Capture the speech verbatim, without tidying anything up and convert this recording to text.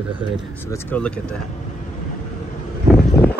The hood. So let's go look at that.